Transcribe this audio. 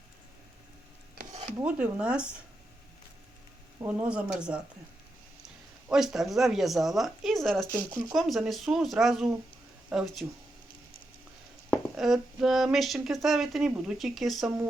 Буде в нас воно замерзати. Ось так зав'язала і зараз тим кульком занесу зразу в цю. Мищенки ставити не буду, тільки саму.